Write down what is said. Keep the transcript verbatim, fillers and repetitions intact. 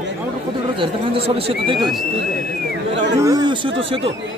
कतिवटा हेर्दा खान्छ सबै सेतो त्यही त हो नि। यो यो सेतो सेतो।